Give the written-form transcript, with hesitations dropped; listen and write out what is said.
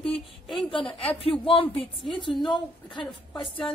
Ain't gonna help you one bit. You need to know the kind of questions.